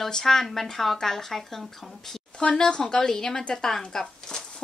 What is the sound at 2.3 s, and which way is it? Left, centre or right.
A woman's voice, left.